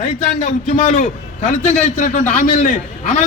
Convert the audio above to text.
రైతాంగ ఉద్యమాలు ఫలితంగా ఇచ్చినటువంటి హామీల్ని అమలు.